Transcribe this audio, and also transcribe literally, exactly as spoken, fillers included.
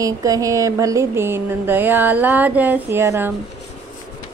कहे भली दीन दयाला। जय सिया राम।